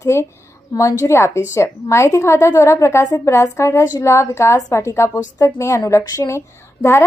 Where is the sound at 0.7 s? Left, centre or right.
Left.